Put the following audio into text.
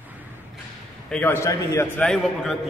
Hey guys, JP here. Today what we're going to be